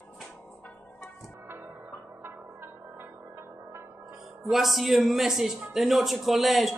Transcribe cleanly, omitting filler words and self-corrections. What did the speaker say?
Voici un message de notre collège.